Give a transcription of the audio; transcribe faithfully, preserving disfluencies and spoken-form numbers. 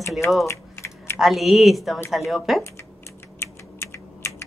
Salió. Ah, listo, me salió, pe.